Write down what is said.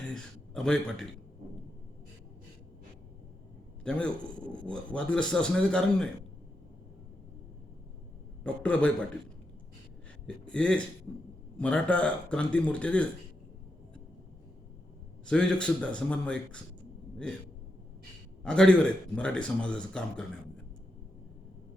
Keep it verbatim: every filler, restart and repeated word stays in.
अभय पाटील. त्यामुळे वादग्रस्त असण्याचं कारण नाही. डॉक्टर अभय पाटील हे मराठा क्रांती मोर्चाचे संयोजकसुद्धा, समन्वयक, म्हणजे आघाडीवर आहेत मराठी समाजाचं काम करण्यामध्ये.